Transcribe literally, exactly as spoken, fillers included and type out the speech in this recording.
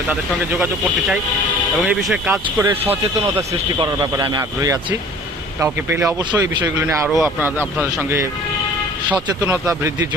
তাদের সঙ্গে যোগাযোগ করতে চাই এবং এই বিষয়ে কাজ করে সচেতনতা সৃষ্টি করার ব্যাপারে আমি আগ্রহী আছি। কাউকে পেলে অবশ্যই এই বিষয়গুলো নিয়ে আরও আপনার আপনাদের সঙ্গে সচেতনতা বৃদ্ধির।